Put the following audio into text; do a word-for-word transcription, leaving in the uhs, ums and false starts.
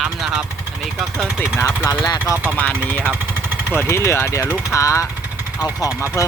ำนะครับ อันนี้ก็เครื่องติดนะครับ run แรกก็ประมาณนี้ครับ ส่วนที่เหลือเดี๋ยวลูกค้าเอาของมาเพิ่ม